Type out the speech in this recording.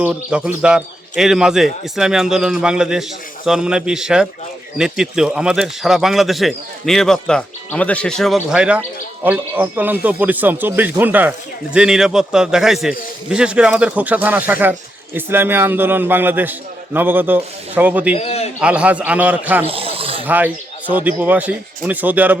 দখলদার। এর মাঝে ইসলামী আন্দোলন বাংলাদেশ চরমোনাই পীর সাহেব নেতৃত্ব আমাদের সারা বাংলাদেশে নিরাপত্তা, আমাদের স্বেচ্ছাসেবক ভাইরা অক্লান্ত পরিশ্রম 24 ঘন্টা যে নিরাপত্তা দেখাইছে, বিশেষ করে আমাদের খোকসা থানা শাখার ইসলামী আন্দোলন বাংলাদেশ নবগত সভাপতি আলহাজ আনোয়ার খান ভাই সৌদি প্রবাসী, উনি সৌদি আরব।